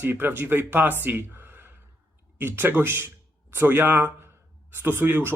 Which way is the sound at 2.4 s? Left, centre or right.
Right.